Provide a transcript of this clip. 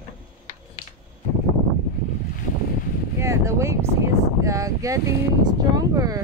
Yeah, the waves is getting stronger.